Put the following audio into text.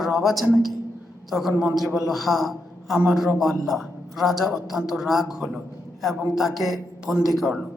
রব আছে নাকি? তখন মন্ত্রী বলল, হ্যাঁ, আমার রব আল্লাহ। রাজা অত্যন্ত রাগ হলো এবং তাকে বন্দি করলো।